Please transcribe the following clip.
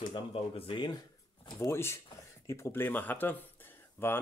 Zusammenbau gesehen. Wo ich die Probleme hatte, waren